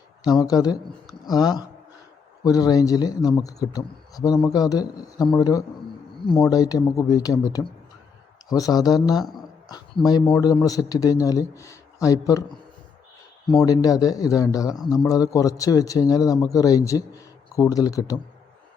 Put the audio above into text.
നമുക്കത് ആ ഒരു റേഞ്ചിൽ നമുക്ക് കിട്ടും. അപ്പോൾ നമുക്കത് നമ്മളൊരു മോഡായിട്ട് നമുക്ക് ഉപയോഗിക്കാൻ പറ്റും. അപ്പോൾ സാധാരണ my mode നമ്മൾ സെറ്റ് ചെയ്ത് കഴിഞ്ഞാൽ ഹൈപ്പർ മോഡിന്റെ അതേ ഇതാണ് ഉണ്ടാകുക. നമ്മളത് കുറച്ച് വെച്ച് കഴിഞ്ഞാൽ നമുക്ക് റേഞ്ച് കൂടുതൽ കിട്ടും.